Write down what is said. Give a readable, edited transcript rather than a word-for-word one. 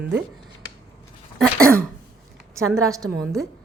வந்து சந்திராஷ்டமம் வந்து.